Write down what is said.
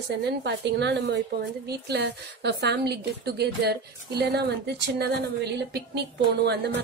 என்னன்னு பார்த்தீங்கன்னா, நம்ம இப்போ வந்து வீட்டில் family get together இல்லைன்னா வந்து சின்னதாக நம்ம வெளியில் பிக்னிக் போகணும் அந்த மாதிரி.